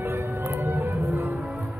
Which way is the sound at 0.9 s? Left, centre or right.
Right.